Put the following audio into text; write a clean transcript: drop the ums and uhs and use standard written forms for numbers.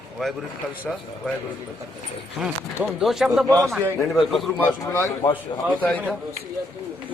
वाहेगुरु खालसा, वाहेगुरु की फतेह। तुम दो शब्द बोलो ना। नहीं, बस, बस, मासी बुलाई।